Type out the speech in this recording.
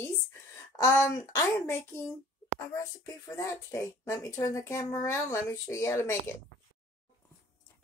I am making a recipe for that today. Let me turn the camera around. Let me show you how to make it.